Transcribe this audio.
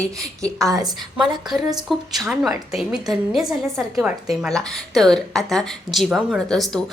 की आज मला खरंच खूप छान वाटतंय, मी धन्य झाल्यासारखे वाटतंय मला. तर आता जीवा म्हणत असतो.